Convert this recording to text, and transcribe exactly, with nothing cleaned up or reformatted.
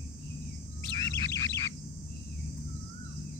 (no speech)